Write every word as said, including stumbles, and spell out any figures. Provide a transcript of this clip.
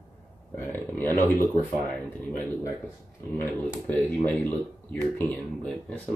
Right? I mean, I know he looked refined, and he might look like a, he might look a he might look European, but there's some.